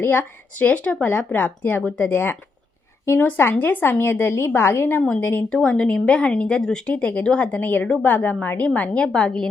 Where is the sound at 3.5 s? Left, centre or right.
Left.